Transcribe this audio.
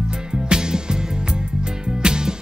(no speech)